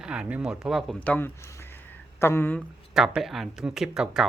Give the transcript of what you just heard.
อ่านไม่หมด เพราะว่าผมต้องกลับไปอ่านตรงคลิปเก่าๆ